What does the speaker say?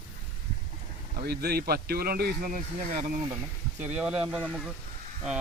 അപ്പോൾ ഇത് ഈ പറ്റുവല കൊണ്ട് വീശുന്നതെന്ന് വെച്ച് കഴിഞ്ഞാൽ വേറെ ഒന്നും കൊണ്ടല്ല, ചെറിയ വലയാകുമ്പോൾ നമുക്ക്.